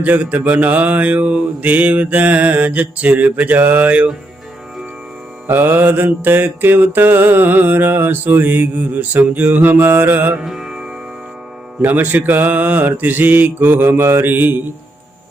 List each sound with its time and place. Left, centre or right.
0.0 s mantra: right
5.5 s mantra: right
10.4 s music: centre
11.8 s mantra: right